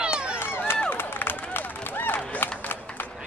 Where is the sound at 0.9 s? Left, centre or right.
Left.